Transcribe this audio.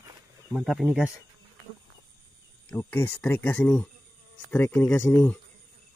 Mantap ini guys. Oke, strike guys ini. Strike ini guys ini.